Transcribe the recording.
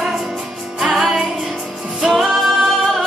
I fall.